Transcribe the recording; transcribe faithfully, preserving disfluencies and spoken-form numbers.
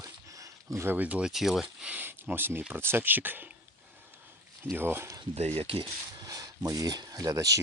Вже відлетіли. Ось мій прицепчик. Його деякі мої глядачі.